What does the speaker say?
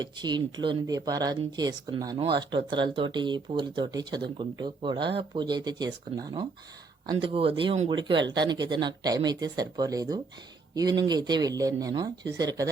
వచ్చి ఇంట్లోని దీపారాధన చేసుకున్నాను. అష్టోత్తరాలతోటి పువ్వులతోటి చదువుకుంటూ కూడా పూజ అయితే చేసుకున్నాను. అందుకు ఉదయం గుడికి వెళ్ళటానికి అయితే నాకు టైం అయితే సరిపోలేదు. ఈవినింగ్ అయితే వెళ్ళాను నేను. చూశారు కదా.